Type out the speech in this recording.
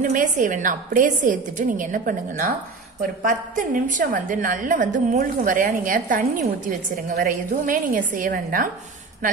ஒண்ணுமே செய்ய வேண்டாம், அப்படியே சேர்த்துட்டு நீங்க என்ன பண்ணுங்கன்னா ஒரு 10 நிமிஷம் வந்து நல்லா வந்து மூழ்கும் வரையா நீங்க தண்ணி ஊத்தி வச்சிருங்க. வேற எதுவுமே நீங்க செய்ய வேண்டாம்.